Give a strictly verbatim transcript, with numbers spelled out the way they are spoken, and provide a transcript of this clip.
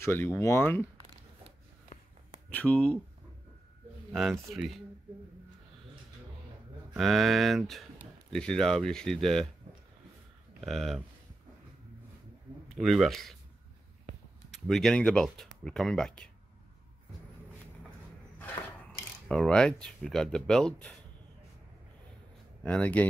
Actually, one, two, and three. And this is obviously the uh, reverse. We're getting the belt. We're coming back. All right, we got the belt. And again,